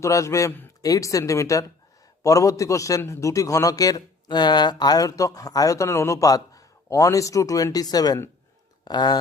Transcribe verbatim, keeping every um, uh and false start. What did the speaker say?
উত্তর আসবে eight centimetre. পরবর্তী কোশ্চেন, দুটি ঘনকের আয়ত আয়তনের অনুপাত one is to twenty seven.